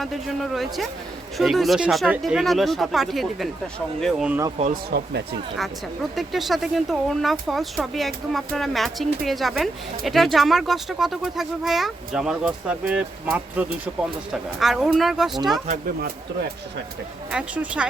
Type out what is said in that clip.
আপনাদের জন্য রয়েছে। শুধু স্ক্রিনশট দিবেন আর দ্রুত পাঠিয়ে দিবেন। সঙ্গে ওড়না, ফলস সব ম্যাচিং থাকবে। আচ্ছা, প্রত্যেকটার সাথে কিন্তু ওড়না, ফলস সবই একদম আপনারা ম্যাচিং পেয়ে যাবেন। এটার জামার গজটা কত করে থাকবে ভাইয়া? জামার গজ থাকবে মাত্র 250 টাকা। আর ওড়নার গজটা? ওড়না থাকবে মাত্র 160 টাকা। 160।